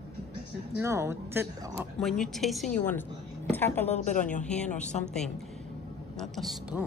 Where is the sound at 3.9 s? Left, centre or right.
Left.